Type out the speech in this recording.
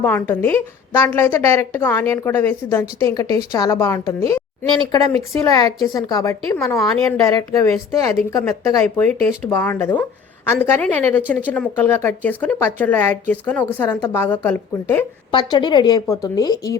బాగుంటుంది. దాంట్లో అయితే డైరెక్ట్గా ఆనియన్ కూడా వేసి దంచితే ఇంకా టేస్ట్ చాలా బాగుంటుంది. నేను ఇక్కడ మిక్సీలో యాడ్ చేశాను కాబట్టి మనం ఆనియన్ డైరెక్ట్గా వేస్తే అది ఇంకా మెత్తగా అయిపోయి టేస్ట్ బాగుండదు. అందుకని నేను ఇలా చిన్న చిన్న ముక్కలుగా కట్ చేసుకొని పచ్చడిలో యాడ్ చేసుకొని ఒకసారి అంతా బాగా కలుపుకుంటే పచ్చడి రెడీ అయిపోతుంది. ఈ